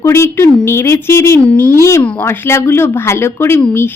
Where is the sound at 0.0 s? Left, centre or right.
Left.